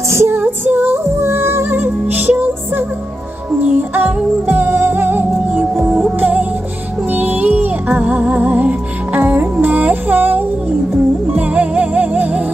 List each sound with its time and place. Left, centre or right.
0.1 s music: right